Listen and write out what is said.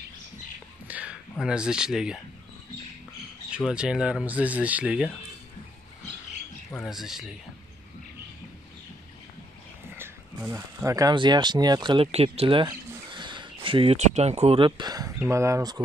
Mana zichligi. Chuvalchanglarimizni zichligi. Mana zichligi. Mana akamiz yaxshi niyat qilib kelibdilar. Shu YouTube'dan ko'rib, nimalarimiz.